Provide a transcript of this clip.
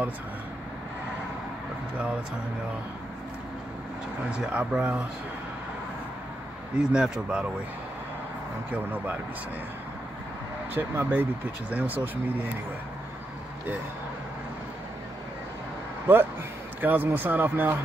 All the time. Working all the time, y'all. Check on these eyebrows. These natural, by the way. I don't care what nobody be saying. Check my baby pictures. They on social media anyway. Yeah. But, guys, I'm gonna sign off now.